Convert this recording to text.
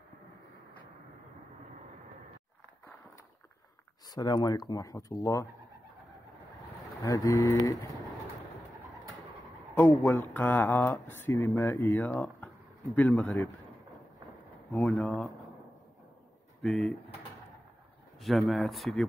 السلام عليكم ورحمة الله. هذه أول قاعة سينمائية بالمغرب هنا بجامعة سيدي.